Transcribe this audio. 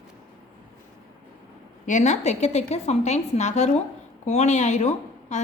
ஏன்னா தைக்க தைக்க சம்டைம்ஸ் நகரும், கோணை ஆயிரும்.